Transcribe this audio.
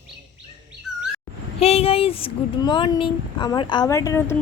Hey guys, good morning. আমার আবার একটা নতুন।